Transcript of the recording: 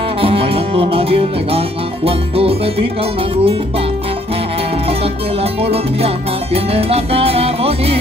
Bailando nadie le gana cuando repica una rumba. Hasta que la colombiana tiene la cara bonita.